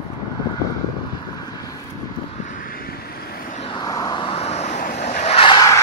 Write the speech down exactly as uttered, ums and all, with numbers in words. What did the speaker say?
(no speech)